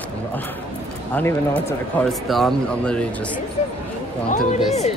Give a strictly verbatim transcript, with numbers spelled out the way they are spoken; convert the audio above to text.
I don't even know what's in the car still. I'm, I'm literally just going through this.